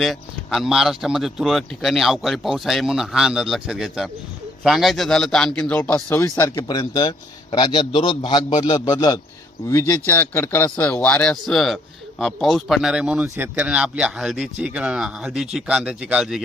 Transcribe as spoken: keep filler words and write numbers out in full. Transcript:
आणि महाराष्ट्रामध्ये तुरळक ठिकाणी अवकाळी पाऊस आहे, म्हणून हा अंदाज लक्षात घ्यायचा. सांगायचं झालं तर आणखीन जवळपास सव्वीस तारखेपर्यंत राज्यात दररोज भाग बदलत बदलत विजेच्या कडकडासह, वाऱ्यासह अ, पाऊस पडणार आहे, म्हणून शेतकऱ्यांनी आपली हळदीची हळदीची कांद्याची काळजी घ्या.